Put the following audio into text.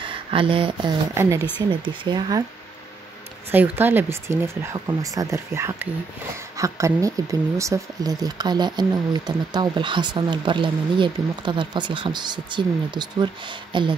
على أن لسان الدفاع سيطالب باستئناف الحكم الصادر في حق النائب بن يوسف الذي قال أنه يتمتع بالحصانة البرلمانية بمقتضى الفصل 65 من الدستور. الذي.